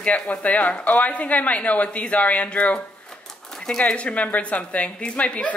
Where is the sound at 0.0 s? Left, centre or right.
Left.